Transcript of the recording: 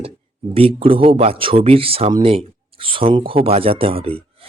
বিগ্রহ বা ছবির সামনে শঙ্খ বাজাতে হবে।